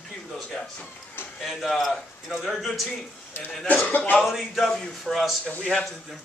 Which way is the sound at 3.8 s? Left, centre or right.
Left.